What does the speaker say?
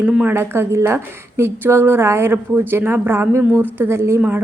ಮಾಡೋಕ್ಕಾಗಿಲ್ಲ. ನಿಜವಾಗ್ಲೂ ರಾಯರ ಪೂಜೆನ ಬ್ರಾಹ್ಮಿ ಮುಹೂರ್ತದಲ್ಲಿ.